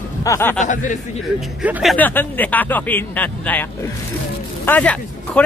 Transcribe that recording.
季節外れすぎる。なんでハロウィンなんだよ。あ、じゃあ、これ。